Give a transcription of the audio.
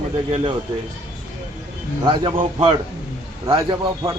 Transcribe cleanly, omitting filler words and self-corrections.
मध्ये गेले होते. राजाभाऊ फड.